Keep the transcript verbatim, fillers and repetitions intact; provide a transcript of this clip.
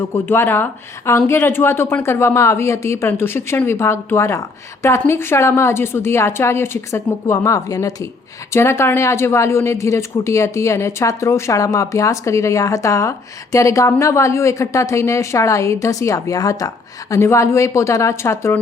લોકો દ્વારા આ અંગે રજૂઆતો પણ કરવામાં આવી હતી, પરંતુ શિક્ષણ વિભાગ દ્વારા પ્રાથમિક શાળામાં હજી સુધી આચાર્ય શિક્ષક મૂકવામાં આવ્યા નથી, જેના કારણે આજે વાલીઓને ધીરજ ખૂટી હતી અને છાત્રો શાળામાં અભ્યાસ કરી રહ્યા હતા ત્યારે ગામના વાલીઓ એકઠા થઈને શાળાએ ધસી આવ્યા હતા અને વાલીઓએ પોતાના છાત્રોને.